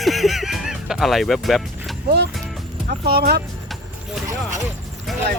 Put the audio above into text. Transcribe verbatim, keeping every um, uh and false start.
อะไรแวบ บุ๊กครับฟอร์มครับ หมดอีกแล้วเหรอพี่ อะไร